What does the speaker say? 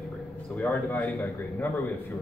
3. So we are dividing by a greater number. We have fewer